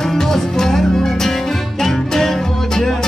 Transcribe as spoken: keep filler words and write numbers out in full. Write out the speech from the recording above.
Los cuervos que noche.